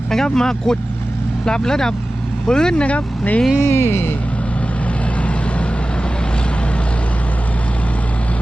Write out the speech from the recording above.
นะครับมาขุด ปรับระดับพื้นนะครับ นี่